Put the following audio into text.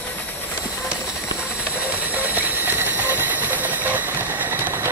(no speech)